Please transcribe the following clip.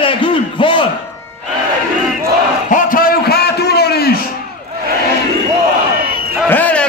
Elegünk van! Hadd halljuk hátulról is!